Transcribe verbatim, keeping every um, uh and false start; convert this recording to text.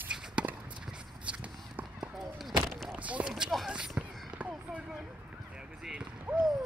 Oh, oh, nice. Oh, so good. Yeah, it was in.